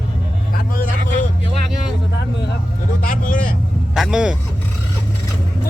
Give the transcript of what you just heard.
ตัดมือตัดมือ เดี๋ยวว่างเนี่ย สตาร์ทมือครับ เดี๋ยวดูตัดมือเลย ตัดมือ